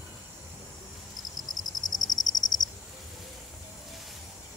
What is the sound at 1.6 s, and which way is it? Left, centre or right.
Cricket, left.